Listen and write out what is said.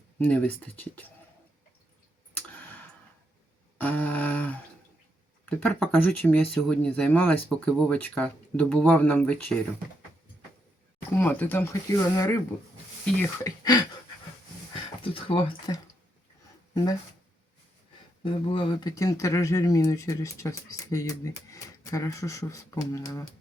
Не вистачить. А тепер покажу, чим я сьогодні займалась, поки Вовочка добував нам вечерю. Кума, ти там хотіла на рибу? Їхай. Тут хватить. Да? Забула випити ентерожерміну через час після їди. Хорошо, що вспомнила.